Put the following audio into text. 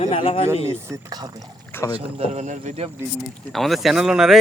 Video নিশ্চিত খাবে। খাবে তো। সুন্দরবনের ভিডিও নিশ্চিত। আমাদের চ্যানেল না রে।